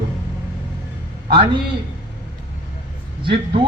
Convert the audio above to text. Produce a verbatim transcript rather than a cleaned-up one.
आणि जी दूध.